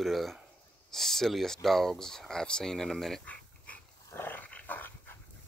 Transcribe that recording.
The silliest dogs I've seen in a minute.